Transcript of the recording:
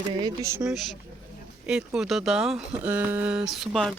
Liraya düşmüş. Evet, burada da su bardağı.